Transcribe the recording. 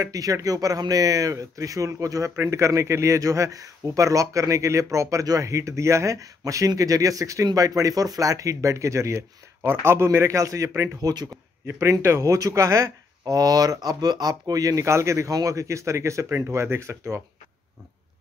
T shirt के ऊपर हमने त्रिशूल को जो है प्रिंट करने के लिए जो है ऊपर लॉक करने के लिए प्रॉपर जो है हीट दिया है मशीन के जरिए 16x24 flat heat bed के जरिए। और अब मेरे ख्याल से ये प्रिंट हो चुका है। और अब आपको ये निकाल के दिखाऊंगा कि किस तरीके से प्रिंट हुआ है, देख सकते हो आप।